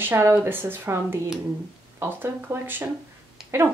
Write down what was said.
Shadow, this is from the Ulta collection. I don't